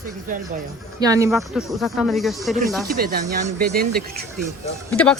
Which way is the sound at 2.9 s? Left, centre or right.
Right.